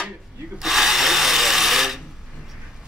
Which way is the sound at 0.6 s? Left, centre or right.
Centre.